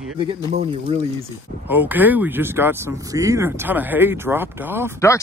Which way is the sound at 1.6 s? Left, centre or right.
Centre.